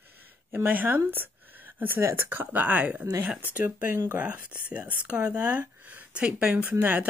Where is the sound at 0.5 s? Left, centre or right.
Right.